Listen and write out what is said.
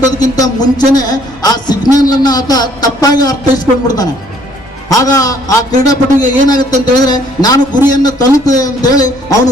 ಅದಕ್ಕಿಂತ ಮುಂಚೆನೆ ಆ ಸಿಗ್ನಲ್ ಅನ್ನ ಆತ ತಪ್ಪಾಗಿ ಅರ್ಥೈಸ್ಕೊಂಡ್ಬಿಡ್ತಾನೆ. ಆಗ ಆ ಕ್ರೀಡಾಪಟುವಿಗೆ ಏನಾಗುತ್ತೆ ಅಂತ ಹೇಳಿದ್ರೆ, ನಾನು ಗುರಿಯನ್ನು ತಲುಪಿದೆ ಅಂತ ಹೇಳಿ ಅವನು.